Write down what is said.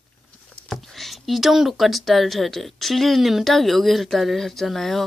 이 정도까지 자르셔야 돼요. 줄리님은 딱 여기에서 자르셨잖아요.